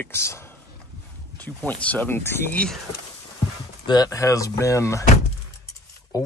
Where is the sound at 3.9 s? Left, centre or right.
Centre.